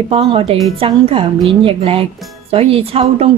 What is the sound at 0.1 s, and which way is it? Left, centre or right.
A woman's voice, right.